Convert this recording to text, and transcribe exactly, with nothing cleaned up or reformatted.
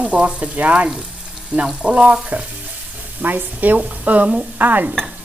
Gosta de alho, não coloca. Mas eu amo alho.